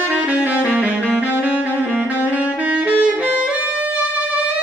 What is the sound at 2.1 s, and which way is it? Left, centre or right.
Saxophone, left.